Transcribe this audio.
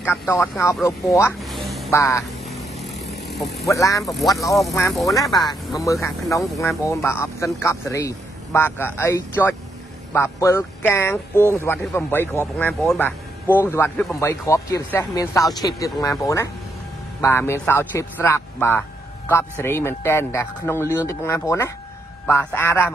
កាត់តស្ងោបដូរពណ៌បាទវត្តឡានប្រវត្តិល្អបងប្អូនណាបាទមកមើលខាងក្នុងបងប្អូនបាទ option កប់សេរីបាទកៅអីចុចបាទពិលកាងពួងសុវត្ថិភាព8គ្រាប់បងប្អូនបាទពួងសុវត្ថិភាព8គ្រាប់ជាពិសេសមានសោឈីបទៀតបងប្អូនណាបាទមានសោឈីបស្រាប់បាទកប់សេរីមែនតែនតែក្នុងលឿងទៀតបងប្អូនណាបាទស្អាតណាស់។